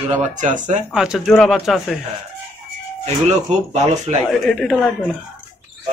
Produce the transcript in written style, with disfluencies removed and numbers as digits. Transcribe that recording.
জোড়া বাচ্চা আছে। আচ্ছা, জোড়া বাচ্চা আছে। হ্যাঁ, এগুলো খুব ভালো ফ্লাই। এটা লাগবে না।